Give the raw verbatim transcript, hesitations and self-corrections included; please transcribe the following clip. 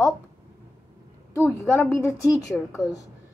Up. Dude, you gotta be the teacher, cause.